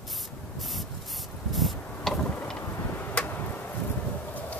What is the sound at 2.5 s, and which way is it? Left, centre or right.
Chop, left.